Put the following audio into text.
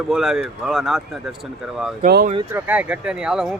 બોલાવે, ભોળાનાથના દર્શન કરવા આવે. તો મિત્રો, કાંઈ ઘટે નહીં. હાલો હું.